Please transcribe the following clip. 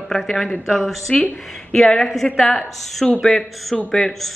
Prácticamente todos sí. Y la verdad es que se está súper, súper,